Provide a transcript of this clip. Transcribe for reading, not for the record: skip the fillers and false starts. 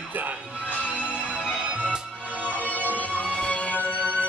Done.